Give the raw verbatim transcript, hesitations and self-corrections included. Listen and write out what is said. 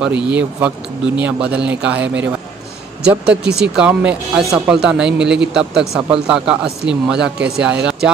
पर ये वक्त दुनिया बदलने का है मेरे भाई। जब तक किसी काम में असफलता नहीं मिलेगी तब तक सफलता का असली मज़ा कैसे आएगा।